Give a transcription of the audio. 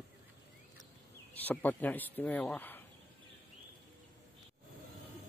Spotnya istimewa.